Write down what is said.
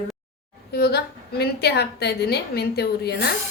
ಇವಾಗ ಮೆಂತ್ಯ ಹಾಕ್ತಾ ಇದ್ದೀನಿ, ಮೆಂತ್ಯ ಹುರಿಯೋಣ.